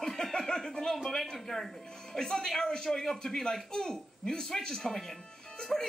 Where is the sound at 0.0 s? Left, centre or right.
Centre.